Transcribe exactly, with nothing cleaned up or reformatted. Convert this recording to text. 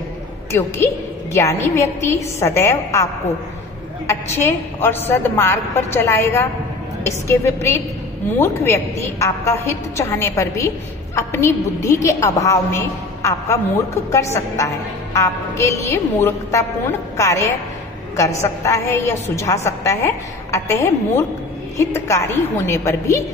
क्योंकि ज्ञानी व्यक्ति सदैव आपको अच्छे और सदमार्ग पर चलाएगा। इसके विपरीत मूर्ख व्यक्ति आपका हित चाहने पर भी अपनी बुद्धि के अभाव में आपका मूर्ख कर सकता है, आपके लिए मूर्खतापूर्ण कार्य कर सकता है या सुझा सकता है। अतः मूर्ख हितकारी होने पर भी।